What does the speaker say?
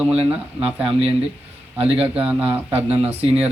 నా ఫ్యామిలీ అండి. అదిగాక నా పెద్దన్న సీనియర్.